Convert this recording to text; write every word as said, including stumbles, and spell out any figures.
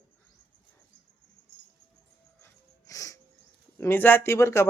मी जाते बरं का.